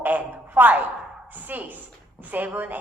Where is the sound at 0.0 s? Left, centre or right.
Right.